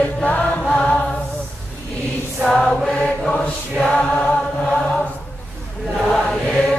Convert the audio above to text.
Dla nas i całego świata. Dla